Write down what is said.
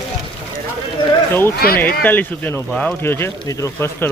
1441 રૂપિયાનો ભાવ થયો છે મિત્રો કસ્તર.